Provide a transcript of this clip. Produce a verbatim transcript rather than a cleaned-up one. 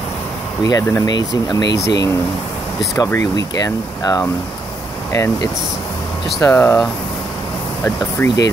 We had an amazing, amazing Discovery weekend, um, and it's just a, a, a free day.